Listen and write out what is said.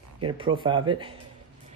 Get a profile of it.